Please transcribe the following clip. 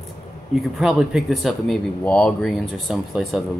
You could probably pick this up at maybe Walgreens or someplace other